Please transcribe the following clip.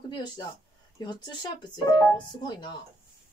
拍子だ。4つシャープついてるよ。すごいな。